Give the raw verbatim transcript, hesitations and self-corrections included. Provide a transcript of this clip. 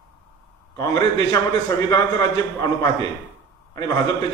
काँग्रेस देशामध्ये संविधानाचं राज्य आणू पाहते आणि भाजप त्याच्या.